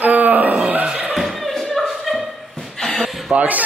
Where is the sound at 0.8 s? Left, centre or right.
Right.